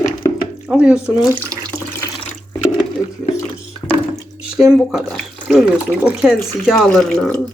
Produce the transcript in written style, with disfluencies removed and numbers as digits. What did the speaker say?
Alıyorsunuz, döküyorsunuz. İşlem bu kadar. Görüyorsunuz o kendisi yağlarını.